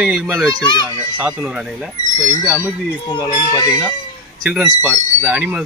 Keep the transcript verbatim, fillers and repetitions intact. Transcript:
மேலே வச்சிருக்காங்க சாத்தனூர் அணையில். ஸோ இங்கே அமிர்தி பூங்காவில் வந்து பார்த்தீங்கன்னா சில்ட்ரன்ஸ் பார்க், இந்த அனிமல்.